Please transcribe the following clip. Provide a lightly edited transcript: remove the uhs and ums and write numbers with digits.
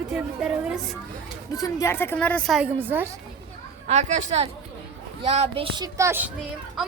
Tebrikler alırız. Bütün diğer takımlara da saygımız var. Arkadaşlar ya Beşiktaşlıyım ama.